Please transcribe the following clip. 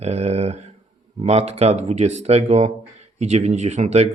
Matka 20 i 90.